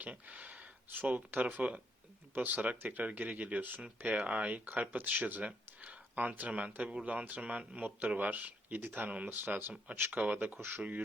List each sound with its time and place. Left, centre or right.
0.0 s speech: right
3.8 s speech: right
5.4 s speech: right
9.3 s speech: right